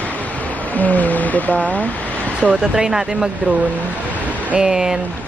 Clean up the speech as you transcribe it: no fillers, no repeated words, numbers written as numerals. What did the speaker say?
Diba? So, tatry natin mag-drone. And,